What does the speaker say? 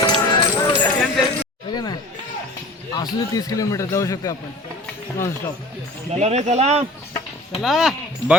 ठीक आहे ना, असू दे, 30 किलोमीटर जाऊ शकतो आपण नॉनस्टॉप. चला रे, चला. चला.